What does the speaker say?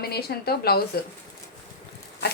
కాంబినేషన్తో బ్లౌజ్.